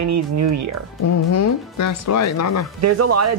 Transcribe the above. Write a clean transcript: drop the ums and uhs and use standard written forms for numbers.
Chinese New Year. Mm-hmm. That's right, Nana. There's a lot of